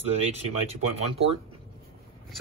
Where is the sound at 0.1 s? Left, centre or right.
Centre.